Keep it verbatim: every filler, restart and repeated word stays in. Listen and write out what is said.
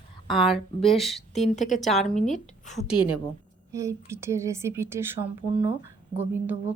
আর বেশ তিন থেকে চার মিনিট ফুটিয়ে নেব। এই পিঠের রেসিপিটি সম্পূর্ণ গোবিন্দভোগ।